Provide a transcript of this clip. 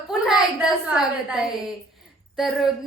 पुन्हा एकदा स्वागत आहे. तर.